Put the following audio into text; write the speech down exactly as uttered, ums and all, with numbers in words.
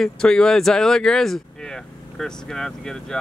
That's what you want to title it, Chris? Yeah, Chris is gonna have to get a job.